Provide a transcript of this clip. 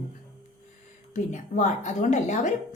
പിന്നെ വാൾ. അതുകൊണ്ട് എല്ലാവരും.